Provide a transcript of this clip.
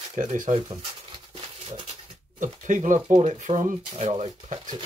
Get this open. The people I bought it from, oh, they packed it.